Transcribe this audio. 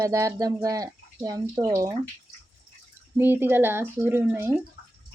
యథార్థంగా ఎంతో నీతిగల సూర్యుని.